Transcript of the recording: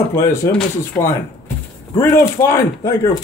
Play as him. This is fine. Greedo's fine. Thank you.